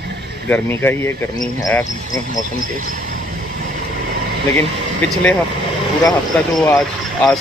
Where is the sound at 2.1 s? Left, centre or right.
Right.